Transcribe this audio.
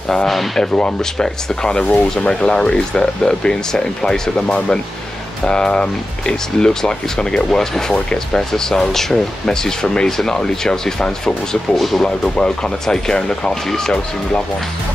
Everyone respects the kind of rules and regularities that are being set in place at the moment. It looks like it's going to get worse before it gets better. So, True. Message from me to not only Chelsea fans, football supporters all over the world, kind of take care and look after yourselves and your loved ones.